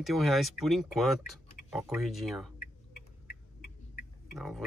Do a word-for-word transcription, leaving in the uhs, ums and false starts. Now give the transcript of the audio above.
E um reais por enquanto. Ó a corridinha, ó. Não vou.